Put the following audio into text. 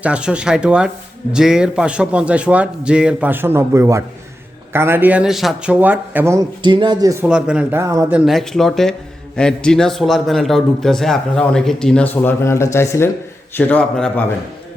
460 watt, J এর 550 watt, J এর 590 watt, কানাডিয়ানের 700 watt এবং টিনা যে সোলার প্যানেলটা আমাদের নেক্সট লটে টিনা সোলার প্যানেলটাও ঢুকতেছে। আপনারা অনেকে টিনা সোলার প্যানেলটা চাইছিলেন, সেটাও আপনারা পাবেন।